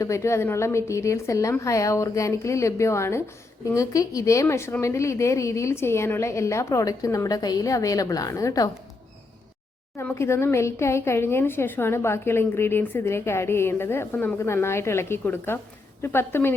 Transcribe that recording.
പറ്റും. അതിനുള്ള മെറ്റീരിയൽസ് എല്ലാം ഹയ ഓർഗാനിക്കിൽ ലഭ്യമാണ്. നിങ്ങൾക്ക് ഇതേ മെഷർമെൻറ്റിൽ ഇതേ രീതിയിൽ ചെയ്യാനുള്ള എല്ലാ പ്രോഡക്റ്റും നമ്മുടെ കയ്യിൽ അവൈലബിൾ ആണ് കേട്ടോ. നമുക്കിതൊന്ന് മെൽറ്റായി കഴിഞ്ഞതിന് ശേഷമാണ് ബാക്കിയുള്ള ഇൻഗ്രീഡിയൻസ് ഇതിലേക്ക് ആഡ് ചെയ്യേണ്ടത്. അപ്പം നമുക്ക് നന്നായിട്ട് ഇളക്കി കൊടുക്കാം. ഒരു 10 മിനിറ്റ്.